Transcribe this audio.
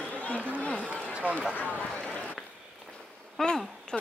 차 온다. 저.